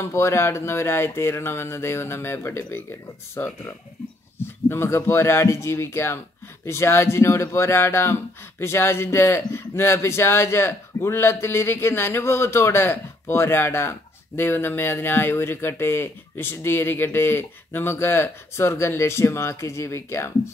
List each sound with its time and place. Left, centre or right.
0.0 s speech: left